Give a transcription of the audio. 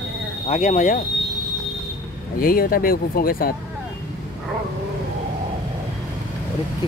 आ गया मज़ा। यही होता है बेवकूफ़ों के साथ। और।